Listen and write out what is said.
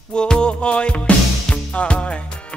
Whoa, I.